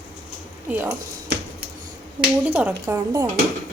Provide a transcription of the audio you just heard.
അയ്യോ, മൂടി തുറക്കാണ്ടാണ്.